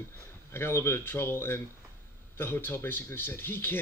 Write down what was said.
I got a little bit of trouble, and the hotel basically said, he can't.